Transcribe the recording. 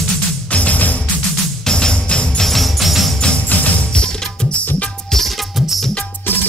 (no speech)